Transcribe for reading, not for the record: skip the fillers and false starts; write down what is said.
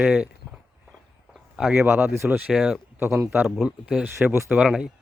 আগে বাধা দিছিল, সে তখন তার ভুল সে বুঝতে পারে নাই।